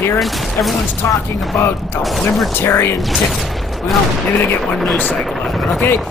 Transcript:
Hearing everyone's talking about the libertarian ticket. Well, maybe they get one news cycle out of it, okay?